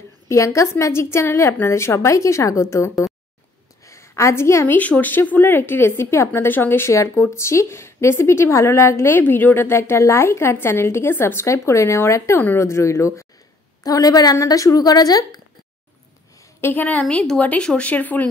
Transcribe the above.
Priyanka's magic চ্যানেলে আপনাদের সবাইকে স্বাগত। আজকে আমি সর্ষে ফুলের একটি রেসিপি আপনাদের সঙ্গে শেয়ার করছি। রেসিপিটি ভালো লাগলে ভিডিওটাতে একটা লাইক আর চ্যানেলটিকে সাবস্ক্রাইব করে নেওয়ার একটা অনুরোধ রইল। তাহলে এবার রান্নাটা শুরু করা যাক। এখানে আমি দুয়াটি সর্ষের ফুল।